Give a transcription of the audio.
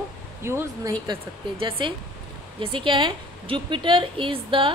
Use नहीं कर सकते। जैसे क्या है, Jupiter is the